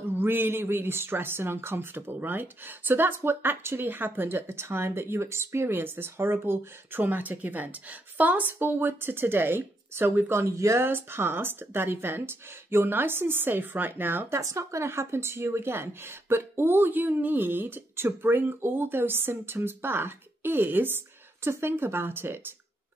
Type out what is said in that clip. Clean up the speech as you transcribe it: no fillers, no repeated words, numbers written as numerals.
Really, really stressed and uncomfortable, right? So that's what actually happened at the time that you experienced this horrible traumatic event. Fast forward to today. So we've gone years past that event. You're nice and safe right now. That's not going to happen to you again. But all you need to bring all those symptoms back is to think about it.